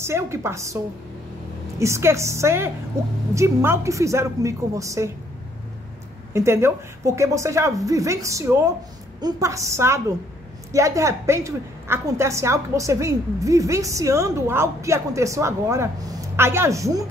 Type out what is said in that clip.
O que passou. Esquecer o de mal que fizeram comigo, com você. Entendeu? Porque você já vivenciou um passado. E aí, de repente, acontece algo que você vem vivenciando algo que aconteceu agora. Aí ajunta.